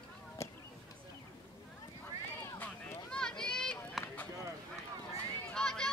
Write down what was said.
Come on, D. Come on,